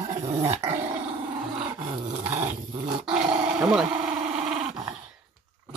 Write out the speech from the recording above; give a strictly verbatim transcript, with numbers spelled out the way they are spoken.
Come on.